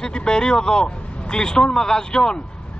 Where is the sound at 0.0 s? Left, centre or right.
Centre.